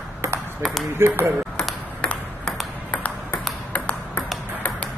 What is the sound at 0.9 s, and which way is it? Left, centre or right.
Speech, right.